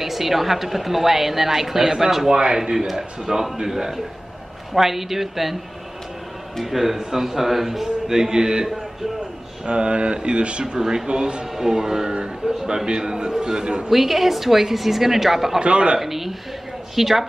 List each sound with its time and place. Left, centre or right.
0.0 s a woman's voice: centre
6.6 s a woman's voice: centre; by 8.6 s right
9.7 s speech: right
10.6 s a man's voice: right
11.5 s a woman's voice: centre
13.8 s a woman's voice: centre
15.6 s speech: right
16.0 s a woman's voice: centre